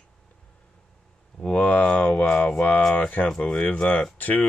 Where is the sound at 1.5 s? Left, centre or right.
Left.